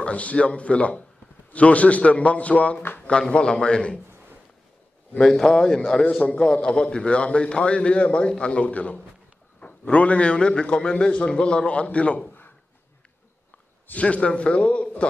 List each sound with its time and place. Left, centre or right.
0.0 s a man's voice: left
5.3 s a man's voice: centre
13.9 s a man's voice: left